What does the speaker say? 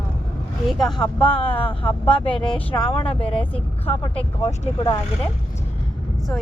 ಈಗ ಹಬ್ಬ ಹಬ್ಬ ಬೇರೆ, ಶ್ರಾವಣ ಬೇರೆ, ಸಿಕ್ಕಾಪಟ್ಟೆ ಕಾಸ್ಟ್ಲಿ ಕೂಡ ಆಗಿದೆ. ಸೊ.